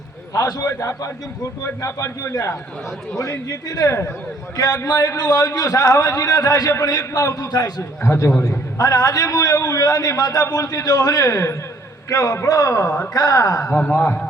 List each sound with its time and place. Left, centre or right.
0.3 s a man's voice: left
0.7 s a man's voice: left
3.8 s speech: left
4.5 s a man's voice: left
8.0 s speech: left
8.8 s a man's voice: left
13.1 s a man's voice: left
13.7 s a man's voice: left